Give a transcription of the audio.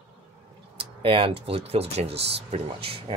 And filter changes, pretty much.